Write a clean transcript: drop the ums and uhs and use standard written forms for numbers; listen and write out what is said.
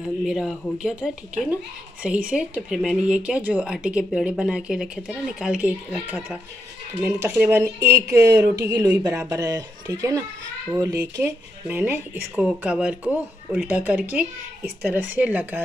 मेरा हो गया था, ठीक है ना, सही से। तो फिर मैंने ये किया, जो आटे के पेड़े बना के रखे थे ना, निकाल के रखा था, तो मैंने तकरीबन एक रोटी की लोई बराबर है, ठीक है ना, वो लेके मैंने इसको कवर को उल्टा करके इस तरह से लगा।